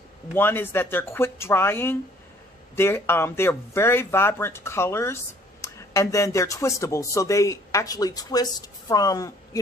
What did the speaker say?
One is that they're quick drying. They're very vibrant colors, and then they're twistable. So they actually twist from,